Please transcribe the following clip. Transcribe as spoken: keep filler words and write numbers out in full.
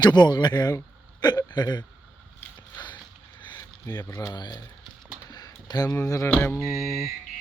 จะบอกเลยครับ เรียบร้อย ทำทำ